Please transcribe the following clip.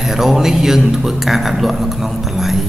Hero នេះយើងធ្វើការដាក់លក់នៅក្នុងតម្លៃ។